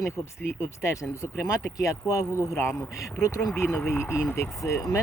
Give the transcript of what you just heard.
Обстежень, зокрема такі як коагулограму, протромбіновий індекс,